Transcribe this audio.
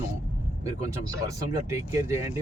మీరు కొంచెం పర్సనల్గా టేక్ కేర్ చేయండి.